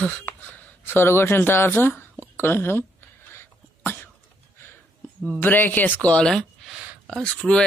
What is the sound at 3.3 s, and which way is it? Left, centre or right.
Cough, left.